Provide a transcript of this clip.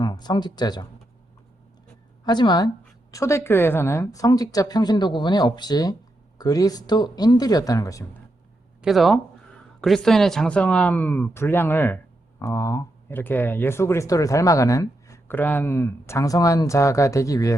성직자죠. 하지만 초대교회에서는 성직자 평신도 구분이 없이 그리스도인들이었다는 것입니다. 그래서 그리스도인의 장성한 분량을 이렇게 예수 그리스도를 닮아가는 그러한 장성한 자가 되기 위해.